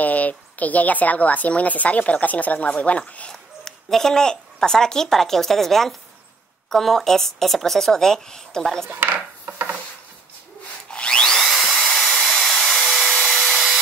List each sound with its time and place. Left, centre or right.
0.0 s a woman's voice: left
3.3 s a woman's voice: centre
10.9 s wood: left
11.3 s a sound: centre